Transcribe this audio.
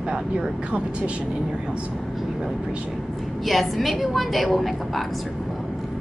About your competition in your household. We really appreciate it. Yes, and maybe one day we'll make a boxer quilt.